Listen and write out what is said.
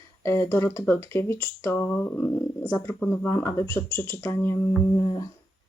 Doroty Bełtkiewicz, to zaproponowałam, aby przed przeczytaniem